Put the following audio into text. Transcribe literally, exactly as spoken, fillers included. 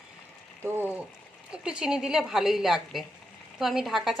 তো একটু চিনি দিলে ভালোই লাগবে। তো আমি ঢাকা।